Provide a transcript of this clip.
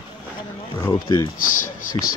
I hope that it's successful.